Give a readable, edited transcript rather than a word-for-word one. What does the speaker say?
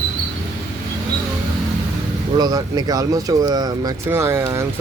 இவ்வளோதான் இன்றைக்கி almost maximum answer.